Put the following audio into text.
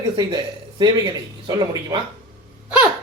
செய்த சேவைகளை சொல்ல முடியுமா?